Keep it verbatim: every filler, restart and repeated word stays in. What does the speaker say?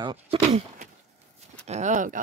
Oh, God.